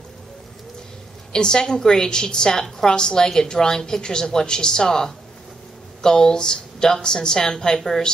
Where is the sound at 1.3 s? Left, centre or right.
Left.